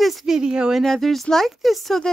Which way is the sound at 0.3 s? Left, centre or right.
Right.